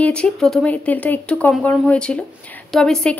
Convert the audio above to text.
দিয়েছি। প্রথমে তেলটা একটু কম গরম হয়েছিল, তো আমি।